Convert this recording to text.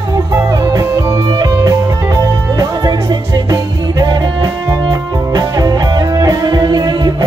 话，我在痴痴地等，等你。